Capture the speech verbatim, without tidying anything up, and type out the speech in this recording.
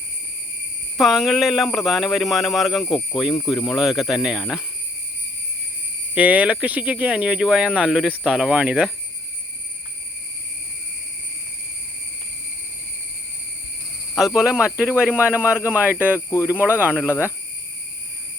ഭാഗങ്ങളിലെല്ലാം പ്രധാന വരുമാന മാർഗം കൊക്കോയും കുരുമുളകൊക്കെ തന്നെയാണ്. ഏലകൃഷിക്കൊക്കെ അനുയോജ്യമായ നല്ലൊരു സ്ഥലമാണിത്. അതുപോലെ മറ്റൊരു വരുമാന മാർഗമായിട്ട് കുരുമുളകാണുള്ളത്.